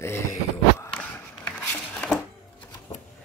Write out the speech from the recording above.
There you are.